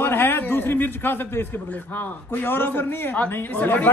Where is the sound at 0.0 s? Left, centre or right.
Left.